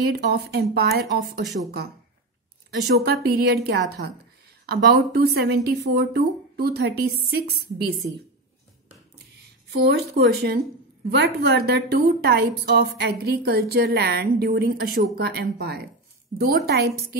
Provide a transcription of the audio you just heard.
Of empire of Ashoka. Ashoka period क्या था? About 274 to 236 BC. Fourth question, what were the two types of agriculture land during Ashoka empire? दो types की।